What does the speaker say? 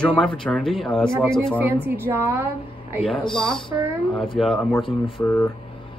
Join my fraternity. That's lots of fun. New fancy job, Yes. A law firm. I'm working for.